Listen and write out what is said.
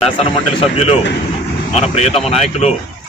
శాసనమండలి సభ్యులు మన ప్రియతమ నాయకులు.